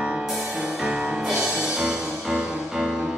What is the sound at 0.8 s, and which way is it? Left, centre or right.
Music, centre.